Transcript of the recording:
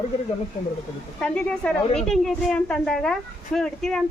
ಗಮನಕ್ಕೆ ತೊಗೊಂಡ್ಬರ್ಬೇಕಾಗಿತ್ತು. ತಂದಿದ್ದೀವಿ sir. Meeting ಇಡ್ರಿ ಅಂತಂದಾಗ ಹ್ಞೂ ಇಡ್ತೀವಿ ಅಂತ.